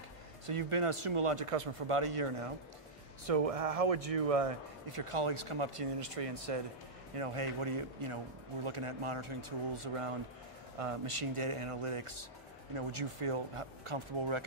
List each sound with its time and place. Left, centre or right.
0.5 s speech: right
10.8 s speech: right